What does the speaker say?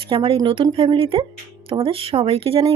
আজকে আমার এই নতুন ফ্যামিলিতে তোমাদের সবাইকে জানাই।